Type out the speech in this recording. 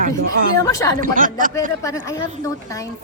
Hindi na masyado matanda, pero parang I have no time.